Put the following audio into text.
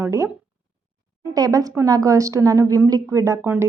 ನೋಡಿ. 1 table spoon ಆಗುವಷ್ಟು ನಾನು ವಿಮ್ ಲಿಕ್ವಿಡ್ ಹಾಕ್ಕೊಂಡಿದ್ದೀನಿ.